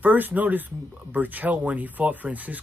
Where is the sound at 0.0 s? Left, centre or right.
Right.